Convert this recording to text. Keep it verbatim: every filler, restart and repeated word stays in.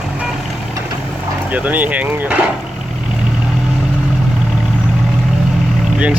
เกียร์ตัวนี้แห้งอยู่ เรียง